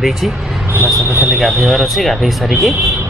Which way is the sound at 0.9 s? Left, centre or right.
Right.